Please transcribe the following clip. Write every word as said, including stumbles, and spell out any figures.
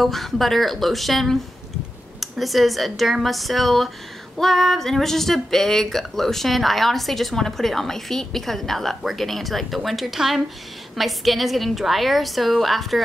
Butter lotion. This is a Dermasil Labs, and it was just a big lotion. I honestly just want to put it on my feet because now that we're getting into like the winter time, my skin is getting drier. So after